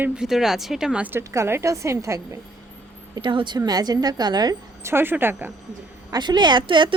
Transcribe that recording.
ভিতরে আছে, এটা মাস্টার্ড কালার, এটাও সেম থাকবে। এটা হচ্ছে ম্যাজেন্ডা কালার, 600 টাকা। আসলে এত এত।